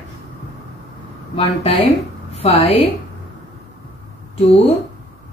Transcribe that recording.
1 time, 5, 2.